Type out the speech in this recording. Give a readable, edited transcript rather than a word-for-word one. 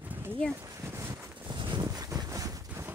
Әйе.